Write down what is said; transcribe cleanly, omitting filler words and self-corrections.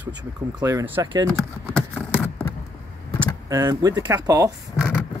Which will become clear in a second. With the cap off,